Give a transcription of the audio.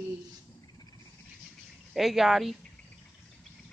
Hey, Gotti.